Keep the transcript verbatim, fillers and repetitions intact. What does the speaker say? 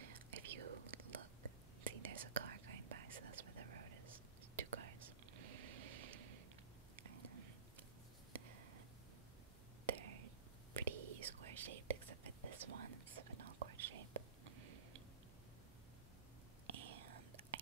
If you look, see there's a car going by, so that's where the road is. There's two cars. Um, they're pretty square shaped except for this one, it's of an awkward shape. And I